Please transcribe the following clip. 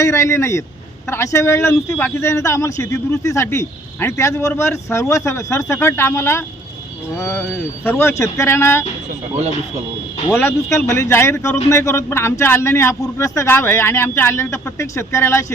राहिले नाही आहेत. तर अशा वेळेला नुसती बाकीचं नाही तर आम्हाला शेती दुरुस्तीसाठी आणि त्याचबरोबर सर्व सरसकट आम्हाला सर्व शेतकऱ्यांना ओला दुष्काळ भले जाहीर करत नाही करत, पण आमच्या आल्याने हा पूरग्रस्त गाव आहे आणि आमच्या आल्याने तर प्रत्येक शेतकऱ्याला.